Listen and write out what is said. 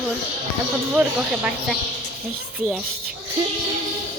Na podwórko chyba chce coś zjeść.